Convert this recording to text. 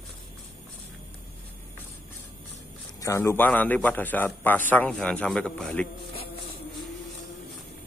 Jangan lupa nanti pada saat pasang jangan sampai kebalik.